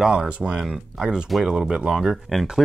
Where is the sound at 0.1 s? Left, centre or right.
Right.